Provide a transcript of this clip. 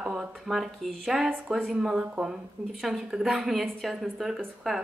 От марки Ziaja с козьим молоком. Девчонки, когда у меня сейчас настолько сухая